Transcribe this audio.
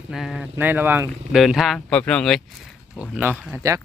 นะ ในระหว่างเดินทาง พ่อพี่น้องเอ้ย โอ้ เนาะ จัก